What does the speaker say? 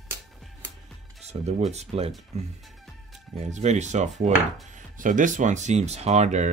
So the wood split. Yeah, it's very soft wood. So this one seems harder.